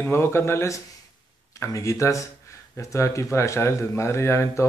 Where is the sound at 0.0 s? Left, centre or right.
Left.